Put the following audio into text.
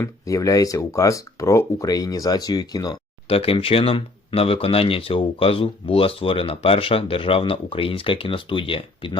З'являється указ про українізацію кіно. Таким чином, на виконання цього указу була створена перша державна українська кіностудія під